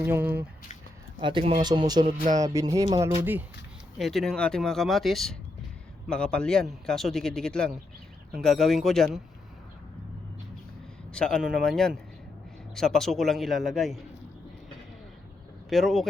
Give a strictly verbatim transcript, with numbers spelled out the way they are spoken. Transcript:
Yung ating mga sumusunod na binhi, mga lodi. Ito na yung ating mga kamatis. Makapal yan, kaso dikit-dikit lang. Ang gagawin ko dyan, sa ano naman yan, sa paso ko lang ilalagay. Pero okay.